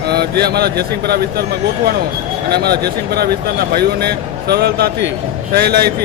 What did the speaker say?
જે અમારા જયસિંહપરા વિસ્તારમાં ગોઠવાનો અને અમારા જયસિંહપરા વિસ્તારના ભાઈઓને સરળતાથી, સહેલાઈથી.